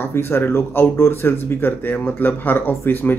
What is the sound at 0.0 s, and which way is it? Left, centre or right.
Speech, left.